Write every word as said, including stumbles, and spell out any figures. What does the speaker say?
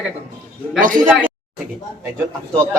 Oxygen থেকে একজন আত্মহত্যা।